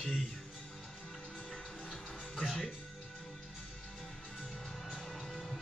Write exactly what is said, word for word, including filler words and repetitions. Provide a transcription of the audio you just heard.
Fille. Couché.